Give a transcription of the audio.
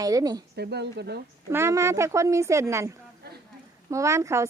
เด้อนี่ ไปเบิ่งก่อนเนาะ มามาแต่คนมีเส้นนั่น เมื่อวานเขา